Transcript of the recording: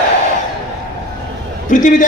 পৃথিবীতে।